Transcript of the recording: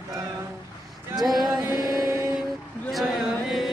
जय हे, जय हे.